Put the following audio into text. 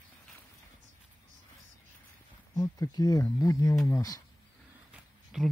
Вот такие будни у нас.